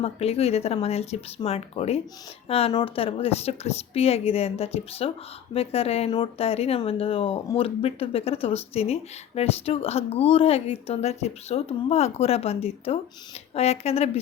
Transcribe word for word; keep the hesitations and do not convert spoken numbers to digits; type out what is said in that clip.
ಮಕ್ಕಳಿಗೂ ಇದೇ ಥರ ಮನೇಲಿ ಚಿಪ್ಸ್ ಮಾಡಿಕೊಡಿ. ನೋಡ್ತಾ ಇರ್ಬೋದು ಎಷ್ಟು ಕ್ರಿಸ್ಪಿಯಾಗಿದೆ ಅಂತ ಚಿಪ್ಸು. ಬೇಕಾದ್ರೆ ನೋಡ್ತಾ ಇರಿ, ನಾನು ಒಂದು ಮುರಿದ್ಬಿಟ್ಟು ಬೇಕಾದ್ರೆ ತೋರಿಸ್ತೀನಿ. ಎಷ್ಟು ಹಗೂರಾಗಿತ್ತು ಅಂದರೆ ಚಿಪ್ಸು ತುಂಬ ಹಗೂರ ಬಂದಿತ್ತು. ಯಾಕೆಂದರೆ.